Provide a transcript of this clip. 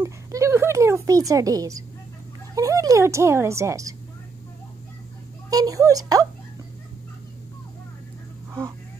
Whose little feet are these? And whose little tail is this? And who's... Oh!